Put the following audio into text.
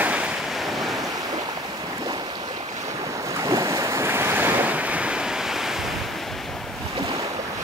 (no speech)